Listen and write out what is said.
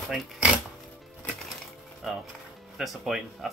I think. Oh, disappointing. I